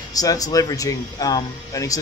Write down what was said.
So that's leveraging an existing